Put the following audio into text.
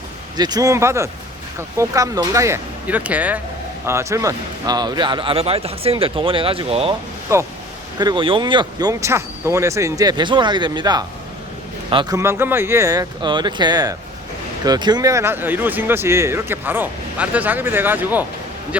이제 주문받은 그 꽃감 농가에 이렇게 젊은 우리 아르바이트 학생들 동원해 가지고 또 그리고 용역, 용차 동원해서 이제 배송을 하게 됩니다. 금방금방 이게 이렇게 그 경매가 이루어진 것이 이렇게 바로 빠르게 작업이 돼 가지고 이제.